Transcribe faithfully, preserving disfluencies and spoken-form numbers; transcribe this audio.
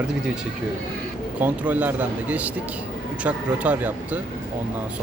Video çekiyorum. Kontrollerden de geçtik. Uçak rötar yaptı. Ondan sonra.